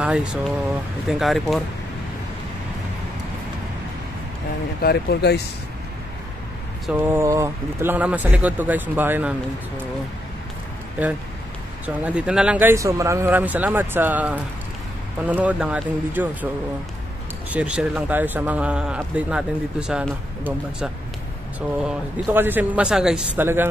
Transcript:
Bahay. So ito yung Carrefour. Ayan yung Carrefour, guys. So dito lang naman sa likod to, guys, yung bahay namin. So ayan. So hanggang dito na lang, guys. So maraming maraming salamat sa panonood ng ating video. So share share lang tayo sa mga update natin dito sa ibang bansa. So dito kasi sa ibang bansa, guys, talagang